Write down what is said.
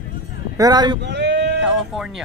Where are you? California.